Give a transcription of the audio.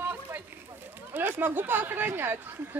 Леш, могу поохранять.